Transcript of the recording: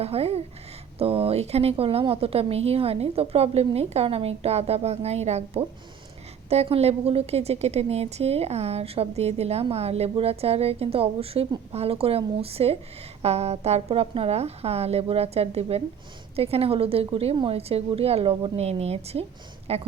হয়। তো এখানে করলাম, অতটা মিহি হয়নি, তো প্রবলেম নেই, কারণ আমি একটু আদা ভাঙাই রাখবো। তো এখন লেবুগুলোকে যে কেটে নিয়েছি আর সব দিয়ে দিলাম। আর লেবুর আচারে কিন্তু অবশ্যই ভালো করে মুছে তারপর আপনারা লেবুর আচার দিবেন। তো এখানে হলুদের গুঁড়ি, মরিচের গুঁড়ি আর লবণ নিয়ে নিয়েছি। এখন।